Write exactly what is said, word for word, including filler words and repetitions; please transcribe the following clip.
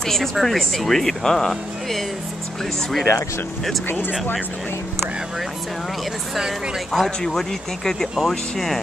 This is pretty sweet, huh? It is. It's pretty sweet action. It's cool down here, man. Forever. It's so pretty. In the sun, like. Audrey, what do you think of the ocean?